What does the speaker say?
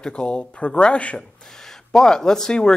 Progression. But let's see where